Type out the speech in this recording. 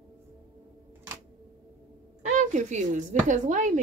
I'm confused because wait a minute.